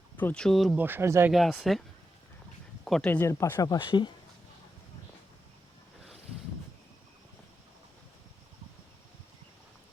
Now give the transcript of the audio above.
প্রচুর বসার জায়গা আছে কটেজের পাশাপাশি।